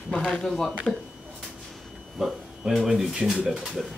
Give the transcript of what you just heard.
My husband bought. But when do you change to that?